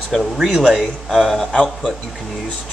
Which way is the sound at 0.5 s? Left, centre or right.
Centre.